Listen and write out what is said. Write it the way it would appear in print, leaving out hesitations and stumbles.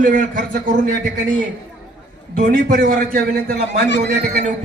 वेळ खर्च करून या ठिकाणी दोन्ही परिवाराच्या विनंतीला मान देऊन या ठिकाणी.